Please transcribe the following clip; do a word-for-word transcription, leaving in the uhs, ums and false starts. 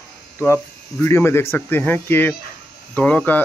तो आप वीडियो में देख सकते हैं कि दोनों का।